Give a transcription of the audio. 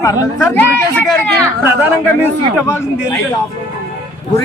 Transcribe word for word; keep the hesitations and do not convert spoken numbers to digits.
Sir, Durgesh గారికి ప్రధానంగా మేము సీట్ ఇవ్వాల్సింది దేనికి?